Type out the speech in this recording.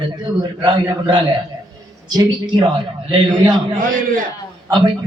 எடுத்து இவர்களுக்காக என்ன பண்றாங்க? ஜெபிக்கிறார்கள். அல்லேலூயா. அப்ப.